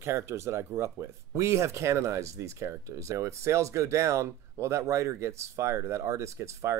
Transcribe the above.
Characters that I grew up with. We have canonized these characters. You know, if sales go down, well, that writer gets fired or that artist gets fired.